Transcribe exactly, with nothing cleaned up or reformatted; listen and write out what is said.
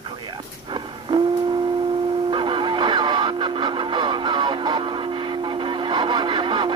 Clear.